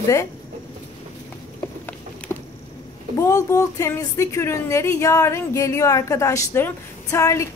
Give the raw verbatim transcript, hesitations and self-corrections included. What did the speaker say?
Bol bol temizlik ürünleri yarın geliyor arkadaşlarım. Terlik.